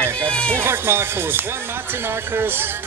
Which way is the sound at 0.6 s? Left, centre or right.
Right.